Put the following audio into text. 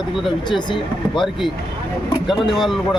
అతిథులుగా విచ్చేసి వారికి ఘన నివాళులు కూడా.